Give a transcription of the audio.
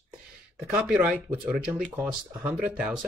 The copyright, which originally cost $100,000,